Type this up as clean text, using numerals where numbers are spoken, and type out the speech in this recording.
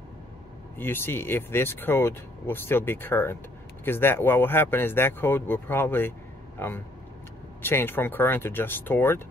You see if this code will still be current, because that what will happen is that code will probably change from current to just stored.